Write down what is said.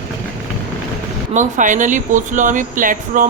मग फायनली पोचलो आम्ही प्लॅटफॉर्म.